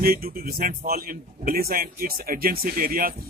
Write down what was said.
Due to recent fall in Bhalessa and its adjacent areas.